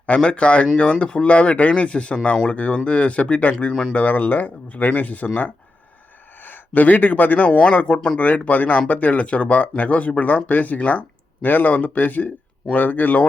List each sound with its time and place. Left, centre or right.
0.0 s speech: left